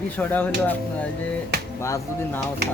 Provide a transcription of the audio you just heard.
বিষয়টা হলো আপনার যে বাস যদি নাও।